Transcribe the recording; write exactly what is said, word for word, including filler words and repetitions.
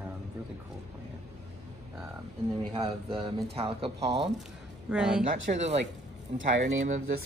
Um, really cool plant. Um, and then we have the Metallica palm. Right. I'm not sure the like entire name of this.